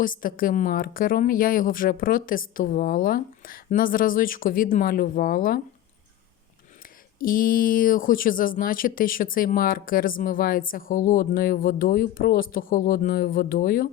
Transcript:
Ось таким маркером. Я його вже протестувала, на зразочку відмалювала. І хочу зазначити, що цей маркер змивається холодною водою, просто холодною водою.